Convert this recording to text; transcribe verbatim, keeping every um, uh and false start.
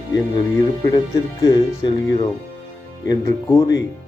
எங்கள் இருப்பிடத்திற்கு செல்கிறோம் என்று கூறி.